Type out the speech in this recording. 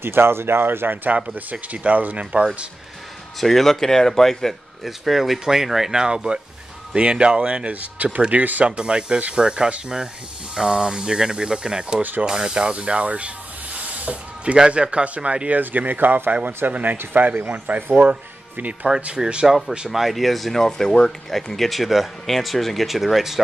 $50,000 on top of the $60,000 in parts. So you're looking at a bike that is fairly plain right now, but the end all end is to produce something like this for a customer. You're going to be looking at close to $100,000. If you guys have custom ideas, give me a call, 517-925-8154. If you need parts for yourself or some ideas to know if they work, I can get you the answers and get you the right stuff.